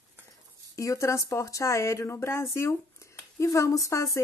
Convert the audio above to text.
E o transporte aéreo no Brasil. E vamos fazer.